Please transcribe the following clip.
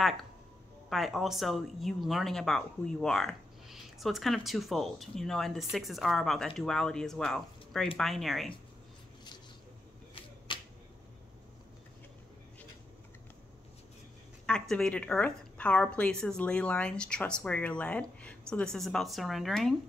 By also you learning about who you are. So it's kind of twofold, you know, and the sixes are about that duality as well. Very binary. Activated earth, power places, ley lines, trust where you're led. So this is about surrendering.